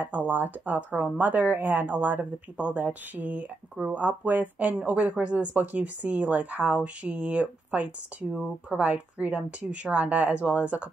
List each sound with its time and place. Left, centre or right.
0.0 s a woman's voice: right